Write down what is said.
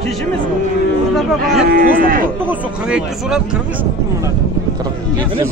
Kesh emes. Endi qosılıp turıptı ǵoy, sol 42-ge soradı, 43 mına. 42.